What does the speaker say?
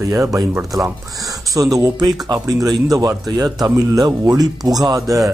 பயன்படுத்தலாம். ஸோ இந்த ஒபேக் அப்படிங்கிற இந்த வார்த்தையை தமிழில் ஒளி புகாத